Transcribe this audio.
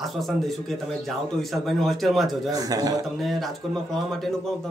આશ્વાસન દઈશું કે તમે જાઓ તો વિશાલભાઈની હોસ્ટેલમાં જજો એમ, તો તમને રાજકોટમાં ફરવા માટેનું પણ.